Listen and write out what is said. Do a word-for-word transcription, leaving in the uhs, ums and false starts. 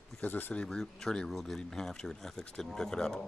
Because the city attorney ruled they didn't have to and ethics didn't pick it up.